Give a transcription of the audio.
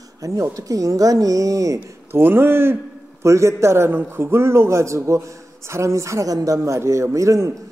아니 어떻게 인간이 돈을 벌겠다라는 그걸로 가지고 사람이 살아간단 말이에요. 뭐 이런.